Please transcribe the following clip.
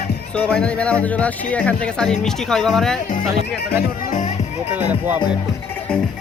So finally মেলা মধ্যে চলে আসছি। এখান থেকে সালিন মিষ্টি খাওয়াই বাবারে। Saline bouquet বোয়া।